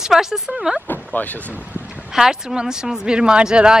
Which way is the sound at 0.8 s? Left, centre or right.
Left.